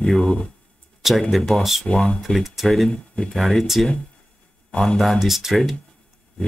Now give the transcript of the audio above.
You check the box one click trading. You can read here under this trade. You